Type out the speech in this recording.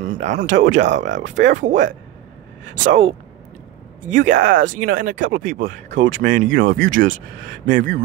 I done told y'all, fair for what? So, you guys, you know, and a couple of people, Coach, man, you know, if you just, man, if you